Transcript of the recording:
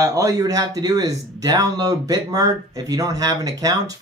All you would have to do is download Bitmart if you don't have an account.